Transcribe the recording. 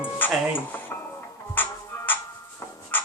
Ej.